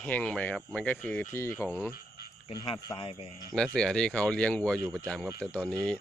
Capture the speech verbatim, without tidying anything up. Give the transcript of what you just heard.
แห้งไปครับ มันก็คือที่ของ เป็นหาดทรายไป น้าเสือที่เขาเลี้ยงวัวอยู่ประจำครับ แต่ตอนนี้